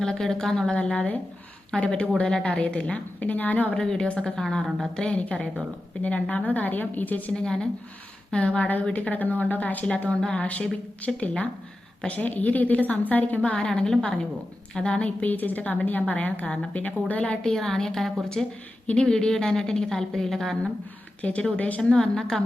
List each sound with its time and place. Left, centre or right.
0.0 s a woman's voice: centre
0.9 s a woman's voice: left
3.2 s a woman's voice: left
3.8 s a woman's voice: centre; by 7.3 s left
7.3 s a woman's voice: centre; by 13.4 s left
13.4 s a woman's voice: left
17.2 s a woman's voice: centre
21.2 s a woman's voice: left; by 22.4 s centre